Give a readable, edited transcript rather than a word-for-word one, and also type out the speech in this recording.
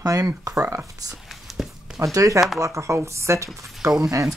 Home Crafts. I do have like a whole set of Golden Hands.